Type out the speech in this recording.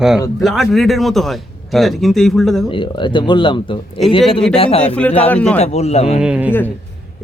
Blood রেডের মতো হয়, ঠিক আছে? কিন্তু এই ফুলটা দেখো, এই তো বললাম তো, এটা কিন্তু এই ফুলের কালার নয়। যেটা বললাম, ঠিক আছে।